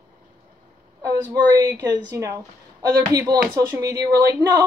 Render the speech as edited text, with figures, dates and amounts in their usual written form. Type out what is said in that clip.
I was worried because, you know, other people on social media were like, no,